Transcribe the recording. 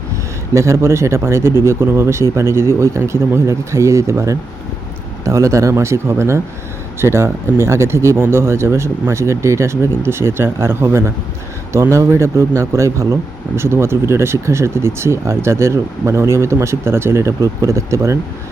লেখার পরে সেটা পানিতে ডুবিয়ে কোনোভাবে সেই পানি যদি ওই কাঙ্ক্ষিত মহিলাকে খাইয়ে দিতে পারেন, তাহলে তার আর মাসিক হবে না, সেটা এমনি আগে থেকেই বন্ধ হয়ে যাবে। মাসিকের ডেট আসবে কিন্তু সেটা আর হবে না। তো অন্যভাবে এটা প্রয়োগ না করাই ভালো। আমি শুধুমাত্র ভিডিওটা শিক্ষার স্বার্থে দিচ্ছি। আর যাদের মানে অনিয়মিত মাসিক তারা চাইলে এটা প্রয়োগ করে দেখতে পারেন।